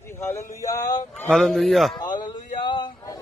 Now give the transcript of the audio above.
Hallelujah. Hallelujah. Hallelujah.